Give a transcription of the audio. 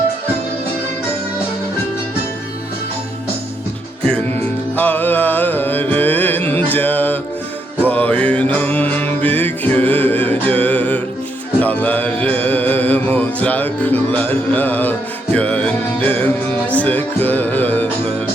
Gün ağarınca boynum bükülür, dalarım uzaklara, gönlüm sıkılır.